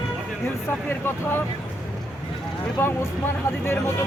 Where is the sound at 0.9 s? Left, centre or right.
Left.